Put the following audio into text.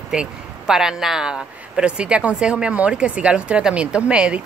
Para nada. Pero sí te aconsejo, mi amor, que siga los tratamientos médicos.